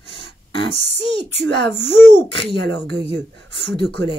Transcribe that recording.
Ainsi tu avoues, cria l'orgueilleux, fou de colère.